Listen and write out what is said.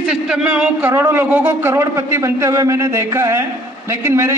System में हूँ, करोड़ों लोगों को करोड़पति बनते हुए मैंने देखा है, लेकिन मेरे।